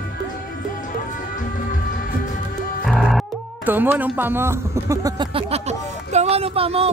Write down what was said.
Tomou-lhe um pamão. Tomou no pamão.